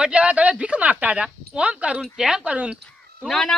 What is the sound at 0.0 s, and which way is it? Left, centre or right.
A woman's voice, centre.